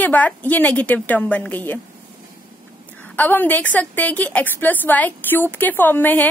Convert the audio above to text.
के बाद ये नेगेटिव टर्म बन गई है। अब हम देख सकते हैं कि x plus Y cube के फॉर्म में है।